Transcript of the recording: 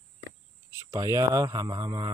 Supaya hama-hama.